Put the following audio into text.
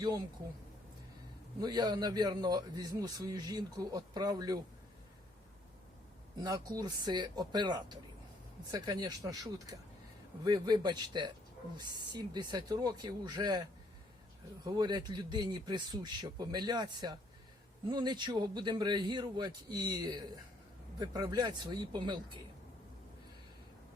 Зйомку. Ну, я, напевно, візьму свою жінку, відправлю на курси операторів. Це, звісно, шутка. Ви вибачте, у 70 років вже, говорять, людині присущо помилятися. Ну, нічого, будемо реагувати і виправляти свої помилки.